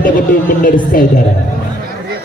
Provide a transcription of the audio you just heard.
ತಂಡವನ್ನು ಮುನ್ನಡೆಸ್ತಾ ಇದ್ದಾರೆ.